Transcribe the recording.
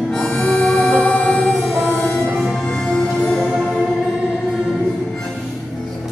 (no speech)